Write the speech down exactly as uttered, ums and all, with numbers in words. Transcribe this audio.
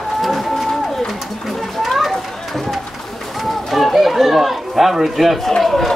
Come on, hammer it, Jeff.